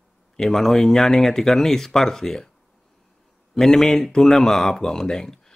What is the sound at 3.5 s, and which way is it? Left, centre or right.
Speech, centre.